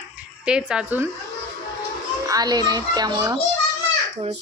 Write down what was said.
तेच अजून आले नाहीत, त्यामुळं थोडंसं.